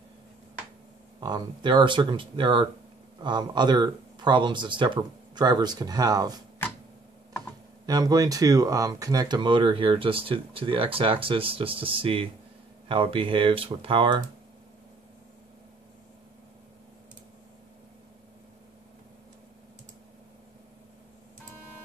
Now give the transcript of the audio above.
There are other problems that stepper drivers can have. Now I'm going to connect a motor here just to the x-axis just to see how it behaves with power.